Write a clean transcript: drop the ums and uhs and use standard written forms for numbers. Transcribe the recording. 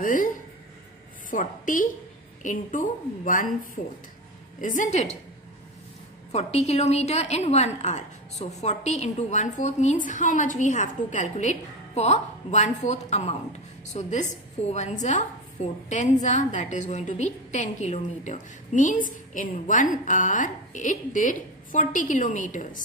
40 into 1/4, isn't it? 40 kilometer in 1 hour. So 40 into 1/4 means how much we have to calculate for 1/4 amount. So this 4 ones are 4 tens are, that is going to be 10 kilometer. Means in 1 hour it did 40 kilometers.